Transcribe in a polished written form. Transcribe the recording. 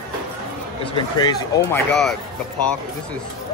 It's been crazy. Oh my God, the pop. This is.